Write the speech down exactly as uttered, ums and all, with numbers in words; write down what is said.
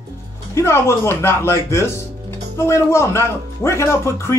You know I wasn't gonna not like this. No way in the world I'm not. Where can I put Creed?